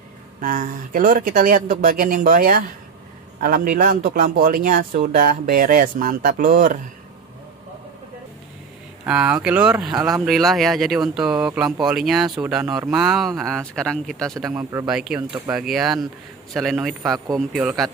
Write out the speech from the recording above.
Nah, oke lur, kita lihat untuk bagian yang bawah ya. Alhamdulillah untuk lampu olinya sudah beres, mantap lur. Nah, oke lur, alhamdulillah ya. Jadi untuk lampu olinya sudah normal. Nah, sekarang kita sedang memperbaiki untuk bagian solenoid vakum fuel cut.